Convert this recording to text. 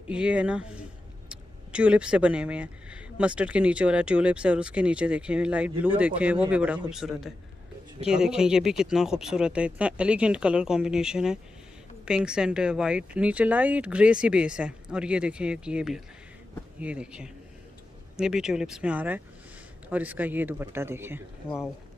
ये है ना ट्यूलिप से बने हुए हैं, मस्टर्ड के नीचे वाला ट्यूलिप्स है और उसके नीचे देखें लाइट ब्लू देखें, वो भी बड़ा खूबसूरत है। ये देखें ये भी कितना खूबसूरत है, इतना elegant colour combination है, पिंक्स एंड वाइट, नीचे लाइट ग्रे सी बेस है। और ये देखें एक ये भी, ये देखें ये भी ट्यूलिप्स में आ रहा है। और इसका ये दुपट्टा देखें, वाओ।